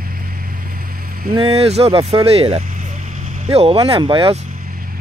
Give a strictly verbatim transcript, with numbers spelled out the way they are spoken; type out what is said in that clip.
Nézd oda föl élet. Jó van, nem baj az.